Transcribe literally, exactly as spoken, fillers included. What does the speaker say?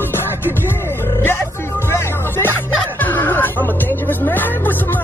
Back again. Yes, he's back. I'm a dangerous man with some.